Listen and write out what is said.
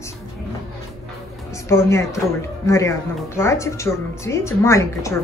Исполняет роль нарядного платья в черном цвете. Маленькое черное.